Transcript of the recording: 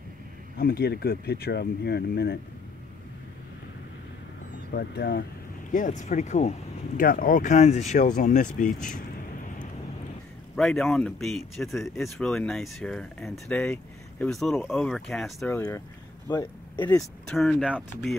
I'm gonna get a good picture of them here in a minute. But yeah, it's pretty cool. Got all kinds of shells on this beach. Right on the beach. It's really nice here. And today it was a little overcast earlier, but it has turned out to be